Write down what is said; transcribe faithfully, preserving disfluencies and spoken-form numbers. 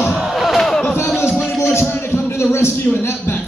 The Fabulous Bunny Boy trying to come to the rescue, and that back.